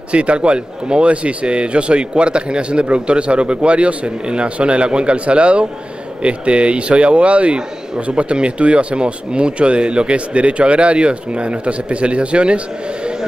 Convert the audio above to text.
Sí, tal cual. Como vos decís, yo soy cuarta generación de productores agropecuarios en la zona de la Cuenca del Salado, y soy abogado y por supuesto en mi estudio hacemos mucho de lo que es derecho agrario, es una de nuestras especializaciones.